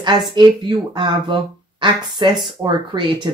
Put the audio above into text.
As if you have access or created.